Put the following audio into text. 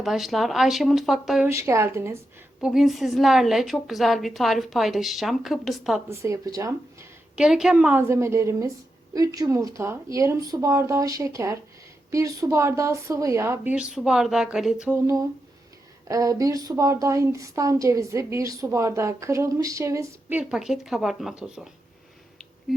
Arkadaşlar, Ayşe Mutfak'ta hoş geldiniz. Bugün sizlerle çok güzel bir tarif paylaşacağım. Kıbrıs tatlısı yapacağım. Gereken malzemelerimiz 3 yumurta, yarım su bardağı şeker, 1 su bardağı sıvı yağ, 1 su bardağı galeta unu, 1 su bardağı Hindistan cevizi, 1 su bardağı kırılmış ceviz, 1 paket kabartma tozu.